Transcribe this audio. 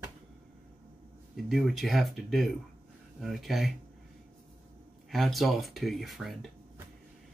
You do what you have to do, okay? Hats off to you, friend.